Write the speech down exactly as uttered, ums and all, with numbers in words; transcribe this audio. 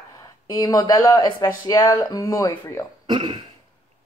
Y Modelo Especial muy frío.